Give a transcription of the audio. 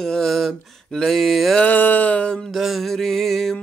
الأيام دهري.